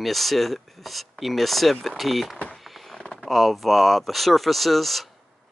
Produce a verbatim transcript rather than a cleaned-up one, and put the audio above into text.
emissivity of uh, the surfaces.